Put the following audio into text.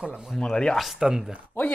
Molaría bastante. Oye,